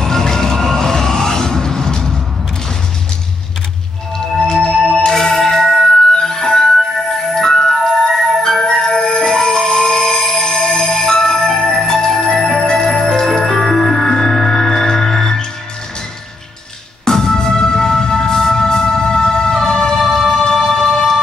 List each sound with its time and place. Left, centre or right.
0.0 s a sound: centre
4.4 s music: centre
4.7 s music: centre
5.1 s music: centre
17.0 s music: centre